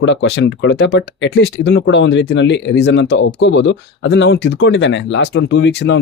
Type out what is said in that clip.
ಕೂಡ question ಇಟ್ಕೊಳ್ಳುತ್ತೆ. But at least ಇದನ್ನು ಕೂಡ ಒಂದು ರೀತಿಯಲ್ಲಿ ರೀಸನ್ ಅಂತ ಒಪ್ಕೋಬಹುದು. ಅದನ್ನ ಅವ್ನು ತಿದ್ಕೊಂಡಿದ್ದಾನೆ. ಲಾಸ್ಟ್ ಒಂದು 2 ವೀಕ್ಸ್ ಇಂದ.